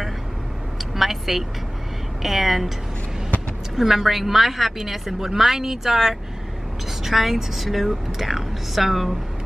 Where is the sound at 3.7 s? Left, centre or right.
Centre.